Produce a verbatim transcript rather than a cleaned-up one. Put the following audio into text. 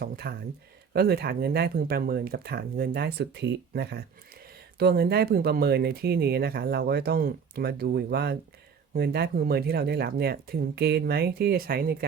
สอง ฐาน ก็คือฐานเงินได้พึงประเมินกับฐานเงินได้สุทธินะคะ ตัวเงินได้พึงประเมินในที่นี้นะคะ เราก็ต้องมาดูอีกว่า เงินได้พึงประเมินที่เราได้รับเนี่ยถึงเกณฑ์ไหมที่จะใช้ในก